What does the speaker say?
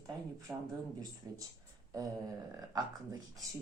Yıprandığın bir süreç aklındaki kişi.